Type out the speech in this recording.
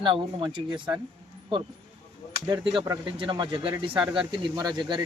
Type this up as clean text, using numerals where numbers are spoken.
నా ఊరును మంచిగా చేస్తానని కోరుకుంటున్నాను. అభ్యర్థిగా ప్రకటించిన మా జగ్గారెడ్డి సార్ గారికి, నిర్మలా జగ్గారెడ్డి.